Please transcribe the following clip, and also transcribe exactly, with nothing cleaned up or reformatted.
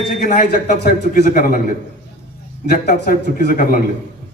की नाही, जगताप साहेब चुकीचं करायला लागलेत, जगताप साहेब चुकीचं करायला लागले.